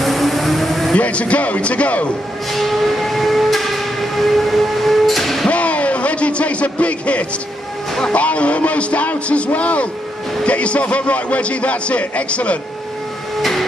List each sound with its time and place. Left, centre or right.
0.0 s vehicle: centre
0.9 s a man's voice: left
2.5 s train: centre
5.5 s a sound: left
8.1 s a man's voice: left
13.4 s a sound: centre